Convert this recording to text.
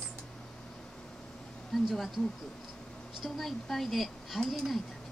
所は遠く、人がいっぱいで入れないため。